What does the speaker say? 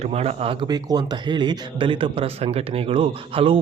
ನಿರ್ಮಾಣ ಆಗಬೇಕು ಅಂತ ಹೇಳಿ ದಲಿತ ಪರ ಸಂಘಟನೆಗಳು ಹಲವು.